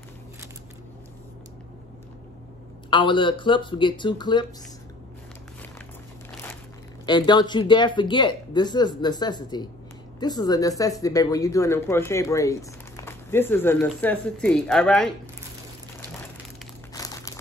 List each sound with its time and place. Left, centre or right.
2.9 s speech: centre
7.1 s speech: centre
16.9 s crumpling: centre